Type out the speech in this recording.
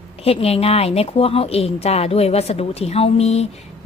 เฮ็ดง่ายๆ ในครัวเฮาเองจ้าด้วยวัสดุที่เฮามี